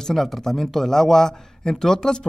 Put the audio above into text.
Al tratamiento del agua, entre otras.